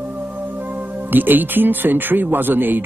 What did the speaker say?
The 18th century was an age